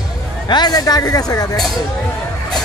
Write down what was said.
হ্যাঁ, ডাকে গেছে গা, দেখছি।